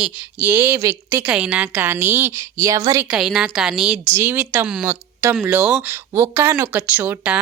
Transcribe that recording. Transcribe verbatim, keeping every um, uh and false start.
ఏ వ్యక్తికైనా కానీ ఎవరికైనా కానీ జీవితం మొత్తంలో ఒకానొక చోట.